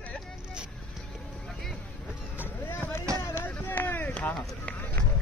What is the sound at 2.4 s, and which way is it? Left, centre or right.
Vehicle, left.